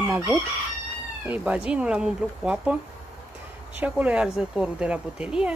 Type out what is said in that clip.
Am avut, e bazinul, l-am umplut cu apă și acolo e arzătorul de la butelie.